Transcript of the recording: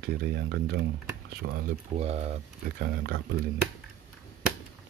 Kiri yang kenceng, soalnya buat pegangan kabel ini.